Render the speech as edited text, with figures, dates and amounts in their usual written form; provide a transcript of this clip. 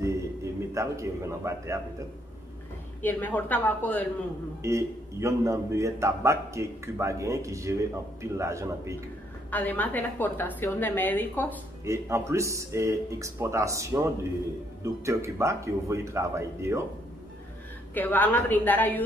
De metal ke yo jwenn anba tè a petèt. Y el mejor tabaco del mundo. E yonn nan meyè tabak ke Kiba genyen ki jere anpil lajan nan peyi Kiba. Además de la exportación de médicos. E anplis ekspòtasyon de doktè Kiba ke yo voye travay deyò. Que van a brindar ayuda.